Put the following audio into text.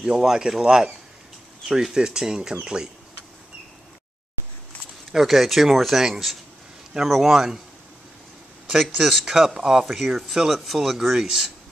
You'll like it a lot. 315 complete. Okay, two more things. Number one, take this cup off of here, fill it full of grease.